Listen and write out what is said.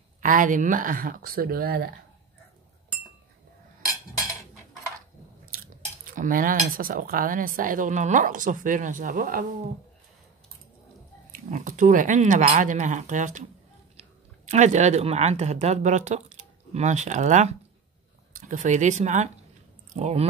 Caadi ma aha, kusoo dhawaada. Omeenadana saasa u qaadanaysaa, iyadoo nool nool kusoo fiirinaysaa. Abo abo qatuura inaba caadi maaha. Khiyaarta aad aad u macaanta haddaad barato, maasha Allah, ka faa'iidays macaan.